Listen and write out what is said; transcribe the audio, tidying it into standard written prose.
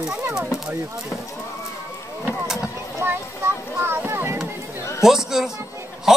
Bozkır.